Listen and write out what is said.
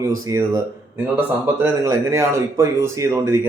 Use ചെയ്തത്, നിങ്ങളുടെ സമ്പത്തിനെ നിങ്ങൾ എങ്ങനെയാണോ ഇപ്പോൾ യൂസ് ചെയ്തുകൊണ്ടിരിക്കുന്നത്.